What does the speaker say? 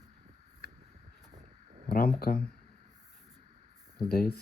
Рамка, здається.